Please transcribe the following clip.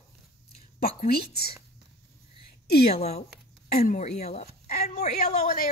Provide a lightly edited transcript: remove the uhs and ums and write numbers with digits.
Buckwheat, ELO, and more ELO, and more ELO, and they